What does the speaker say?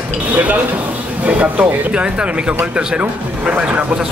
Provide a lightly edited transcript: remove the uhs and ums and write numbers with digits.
¿Qué tal? Me encantó. Últimamente también me quedo con el tercero. Me parece una cosa.